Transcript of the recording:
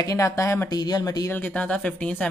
Second आता है material. Material कितना था? 15।